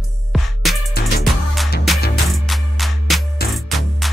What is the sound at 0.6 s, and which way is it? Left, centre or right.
Music, centre.